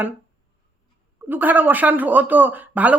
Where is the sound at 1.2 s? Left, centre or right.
Right.